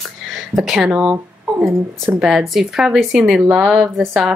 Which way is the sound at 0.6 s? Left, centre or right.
Centre.